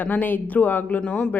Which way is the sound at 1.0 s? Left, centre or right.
Left.